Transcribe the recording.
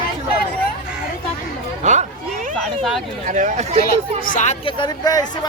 हाँ? 6.5 किलो. चला, 7 के करीब गए इसी.